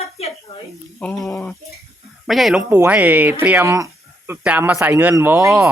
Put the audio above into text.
โอ้ ไม่ใช่หลวงปู่ให้เตรียมจะมาใส่เงินบ่